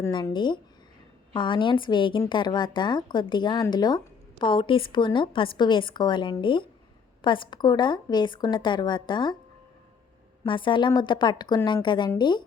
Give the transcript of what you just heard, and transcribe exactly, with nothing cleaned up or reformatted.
ఉందండి. ఆనియన్స్ వేగిన తర్వాత కొద్దిగా అందులో పావు టీ స్పూన్ పసుపు వేసుకోవాలండి. పసుపు కూడా వేసుకున్న తర్వాత మసాలా ముద్ద పట్టుకున్నాం కదండి.